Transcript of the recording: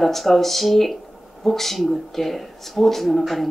使うし、ボクシングってスポーツの中でも。